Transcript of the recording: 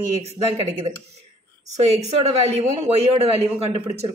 இங்கே எக்ஸ் தான் கிடைக்குது. ஸோ எக்ஸோட வேல்யூவும் ஒய்யோட வேல்யூவும் கண்டுபிடிச்சிருக்கோம்.